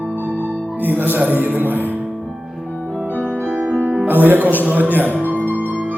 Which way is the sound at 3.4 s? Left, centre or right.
Right.